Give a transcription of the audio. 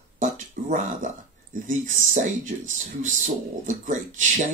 But rather, the sages who saw the great change.